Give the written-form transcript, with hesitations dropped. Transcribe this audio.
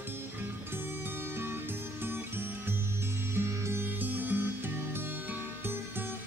(no speech)